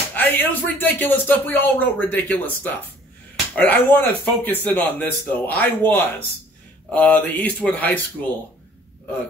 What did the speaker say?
It was ridiculous stuff. We all wrote ridiculous stuff. All right, I want to focus in on this, though. I was the Eastwood High School